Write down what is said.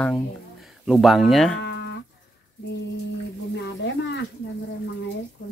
Lubangnya. Di bumi ade mah dan memang.